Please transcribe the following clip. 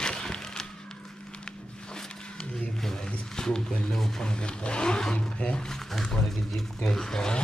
ये इसको पहले ओपन करता है। जिप है, ऊपर की जिप का हिस्सा है।